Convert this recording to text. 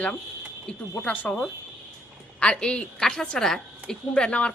একটু বোটা সহ। আর এই কাঁঠা ছাড়া এই কুমড়া নেওয়ার।